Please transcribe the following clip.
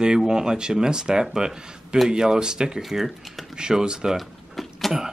They won't let you miss that, but big yellow sticker here shows the